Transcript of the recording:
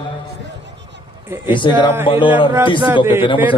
Ese gran valor artístico que tenemos.